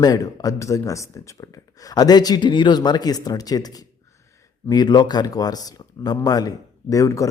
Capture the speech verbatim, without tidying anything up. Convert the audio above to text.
నమ్మాడు, అద్భుతంగా ఆశీర్వదించబడ్డాడు. అదే చీటీని ఈరోజు మనకి ఇస్తున్నాడు చేతికి. మీరు లోకానికి వారసులు, నమ్మాలి దేవుని కొరకు.